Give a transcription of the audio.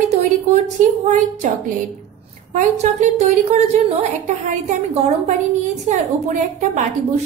তৈরি করছি white chocolate. White chocolate তৈরি করার জন্য একটা হাঁড়িতে আমি গরম পানি নিয়েছি আর উপরে একটা বাটি বসিয়ে।